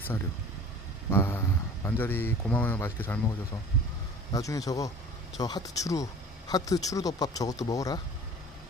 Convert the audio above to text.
사료. 와, 만절이 고마워요. 맛있게 잘 먹어줘서. 나중에 저 하트 추루덮밥 저것도 먹어라.